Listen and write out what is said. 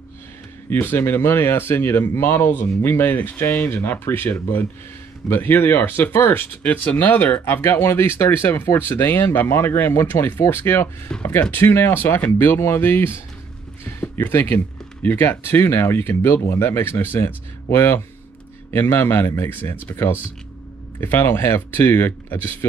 You send me the money, I send you the models, and we made an exchange, and I appreciate it, bud. But here they are. So first, it's another, I've got one of these 37 Ford sedan by Monogram 1/24 scale. I've got two now, so I can build one of these. You're thinking, you've got two now, you can build one. That makes no sense. Well, in my mind, it makes sense because if I don't have two, I just feel